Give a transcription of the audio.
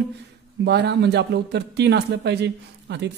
12 म्हणजे आपलं उत्तर 3 असलं पाहिजे. आता इथं.